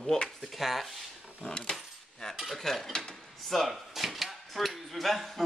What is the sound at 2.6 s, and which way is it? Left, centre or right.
Stir, centre.